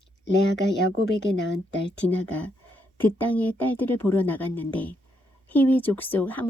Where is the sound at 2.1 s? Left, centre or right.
Centre.